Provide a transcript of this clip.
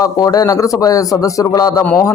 ಕೋಡೆ, ನಗರಸಭೆಯ ಸದಸ್ಯರುಗಳಾದ ಮೋಹನ್.